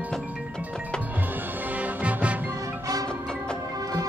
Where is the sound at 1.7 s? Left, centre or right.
Right.